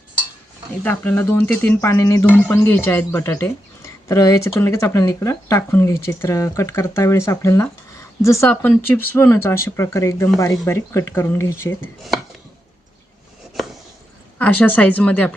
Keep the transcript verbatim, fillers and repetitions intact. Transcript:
एकदा आपल्याला दोन ते तीन पाण्याने धुवून पण घ्यायचे आहेत बटाटे. तर याच्यातून लगेच आपल्याला इकडं टाकून घ्यायचे. तर कट करता वेळेस आपल्याला जसं आपण चिप्स बनवतो अशा प्रकारे एकदम बारीक बारीक कट करून घ्यायचे आहेत. अशा साईजमध्ये.